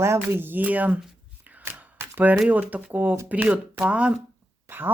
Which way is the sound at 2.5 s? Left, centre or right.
Right.